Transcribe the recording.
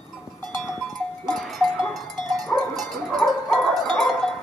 (no speech)